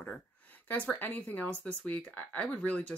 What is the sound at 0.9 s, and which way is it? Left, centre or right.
Speech, left.